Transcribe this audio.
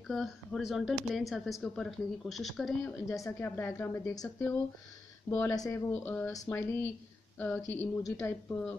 Horizontal plane surface के ऊपर रखने की कोशिश करें। जैसा कि आप डायग्राम में देख सकते हो, बॉल ऐसे वो स्माइली की इमोजी टाइप।